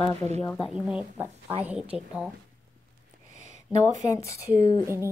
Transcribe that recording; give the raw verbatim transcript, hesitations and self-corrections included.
Video that you made, but I hate Jake Paul. No offense to any.